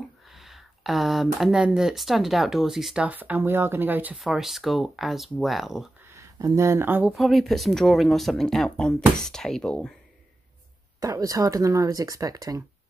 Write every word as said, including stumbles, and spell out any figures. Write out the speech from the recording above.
Um, and then the standard outdoorsy stuff, and we are gonna go to forest school as well. And then I will probably put some drawing or something out on this table. That was harder than I was expecting.